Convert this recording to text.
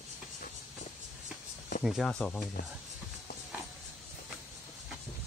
你将手放下来。